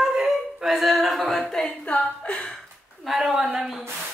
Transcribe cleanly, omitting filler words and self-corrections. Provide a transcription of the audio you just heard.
Ma sono troppo contenta. Madonna mia.